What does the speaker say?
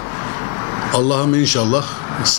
Allah'ım inşallah.